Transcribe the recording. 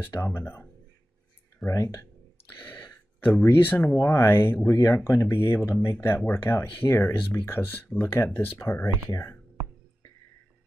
Domino, right? The reason why we aren't going to be able to make that work out here is because look at this part right here.